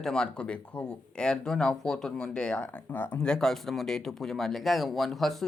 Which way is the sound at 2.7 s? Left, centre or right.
Left.